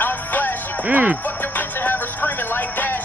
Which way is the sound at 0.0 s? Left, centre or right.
Left.